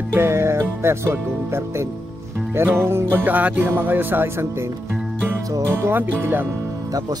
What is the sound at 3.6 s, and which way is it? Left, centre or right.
Speech, right.